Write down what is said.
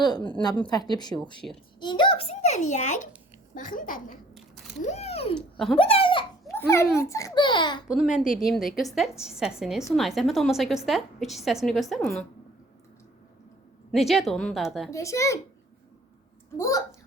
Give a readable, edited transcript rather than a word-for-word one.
Nə bilim, fərqli bir şeyə oxşayır. İndi o birisini deneyək. Baxın dadına. Baxın. Bu fərqli çıxdı. Bunu mən dediyimdir. Göstər iç hissəsini. Sunay, zəhmət olmasa göstər. İç hissəsini göstər onun. Necədir onun dadı? Qəşəng. Bu.